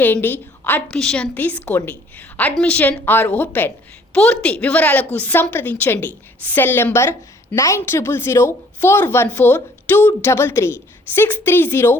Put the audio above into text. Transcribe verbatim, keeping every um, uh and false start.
చేయండి, అడ్మిషన్ తీసుకోండి. Admission are open. పూర్తి వివరాలకు సంప్రదించండి. Cell number nine triple zero four one four two double three six three zero.